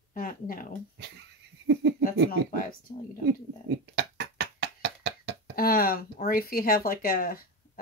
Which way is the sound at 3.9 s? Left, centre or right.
Right.